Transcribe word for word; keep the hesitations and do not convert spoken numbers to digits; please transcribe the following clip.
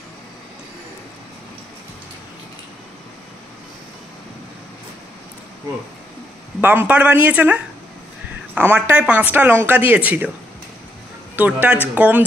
Bumper বানিয়েছে না? আমারটায় পাঁচটা লঙ্কা দিয়েছিল, তোরটা কম।